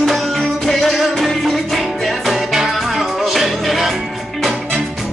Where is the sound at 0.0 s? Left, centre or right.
Centre.